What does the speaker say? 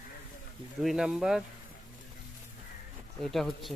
2 number এটা হচ্ছে।